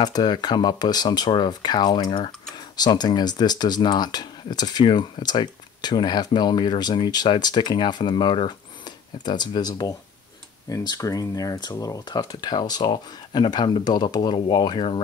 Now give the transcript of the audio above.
Have to come up with some sort of cowling or something, as this does not, it's a few, it's like 2.5 millimeters on each side sticking out from the motor, if that's visible in screen there. It's a little tough to tell, so I'll end up having to build up a little wall here and